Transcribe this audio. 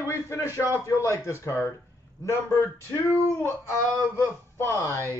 We finish off, you'll like this card. Number 2 of 5.